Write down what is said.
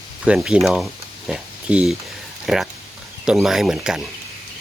เพื่อนพี่น้องนะที่รักต้นไม้เหมือนกัน